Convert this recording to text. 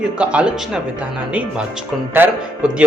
యొక్క ఆలోచన విధానాన్ని మార్చుకుంటారు.